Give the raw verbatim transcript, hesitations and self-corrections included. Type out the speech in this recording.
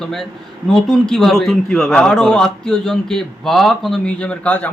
নতুন কিভাবে নতুন কিভাবে আরো আরো করা। আত্মীয়জনকে বা কোনো মিউজিয়ামের কাজ।